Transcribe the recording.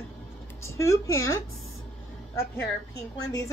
Two pants, a pair of pink one. These